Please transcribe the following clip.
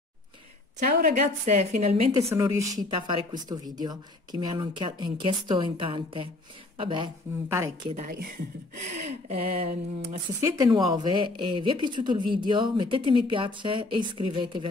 Ciao ragazze, finalmente sono riuscita a fare questo video che mi hanno chiesto in tante. Vabbè, parecchie dai. Se siete nuove e vi è piaciuto il video, mettete mi piace e iscrivetevi.